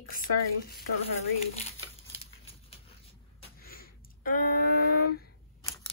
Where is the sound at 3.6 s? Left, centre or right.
Left.